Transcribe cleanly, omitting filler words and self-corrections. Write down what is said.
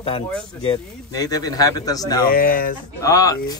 Get Native inhabitants now. Yes. Oh.